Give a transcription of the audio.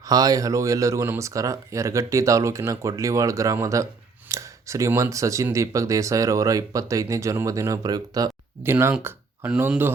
Hi, hello, ಎಲ್ಲರಿಗೂ ನಮಸ್ಕಾರ. ಯರಗಟ್ಟಿ ತಾಲೂಕಿನ ಕೊಡ್ಲಿವಾಳ ಗ್ರಾಮದ ಶ್ರೀಮಂತ್ ಸಚಿನ್ ದೀಪಕ್ ದೇಸಾಯಿರವರ 25ನೇ ಜನ್ಮದಿನ ಪ್ರಯುಕ್ತ ದಿನಾಂಕ 11.